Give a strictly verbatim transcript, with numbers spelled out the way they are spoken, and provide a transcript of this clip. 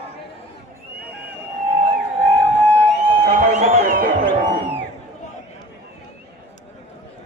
Kamal.